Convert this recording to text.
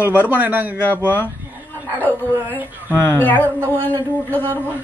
உங்களுக்கு வருமானம் என்னங்கக்கா அப்போ? நடவுக்கு போவேன். வேலை இருந்தால் போவேன், இல்லாட்டி வீட்டில் தான் இருப்பேன்.